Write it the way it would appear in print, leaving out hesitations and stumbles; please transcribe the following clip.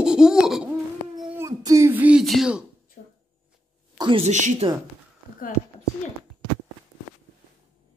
Ты видел? Чё? Какая защита? Какая? Обсидиан?